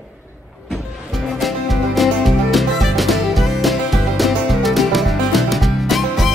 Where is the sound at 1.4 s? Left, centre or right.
Centre.